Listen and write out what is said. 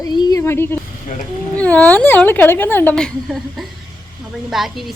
ഈ മടി ആന്ന് അവള് കിടക്കുന്നുണ്ടോ. അപ്പൊ ഇനി ബാക്കി.